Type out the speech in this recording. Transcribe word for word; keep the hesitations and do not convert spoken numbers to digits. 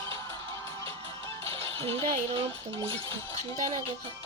근데 이런 것보다 이렇게 간단하게.